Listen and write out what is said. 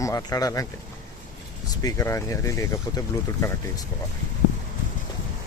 మాట్లాడాలంటే speaker on చేయాలి, లేకపోతే బ్లూటూత్ కనెక్ట్ చేసుకోవాలి.